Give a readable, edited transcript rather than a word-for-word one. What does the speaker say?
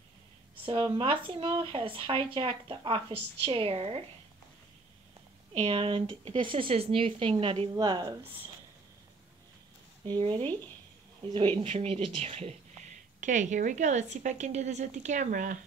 So Massimo has hijacked the office chair, and this is his new thing that he loves. Are you ready? He's waiting for me to do it. Okay, here we go. Let's see if I can do this with the camera.